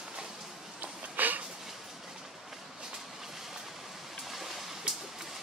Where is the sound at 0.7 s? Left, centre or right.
Right.